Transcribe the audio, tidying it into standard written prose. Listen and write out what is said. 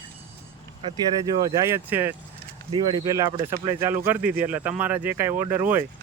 અત્યારે જો જાય જ છે. દિવાળી પહેલાં આપણે સપ્લાય ચાલુ કરી દીધી, એટલે તમારા જે કાંઈ ઓર્ડર હોય.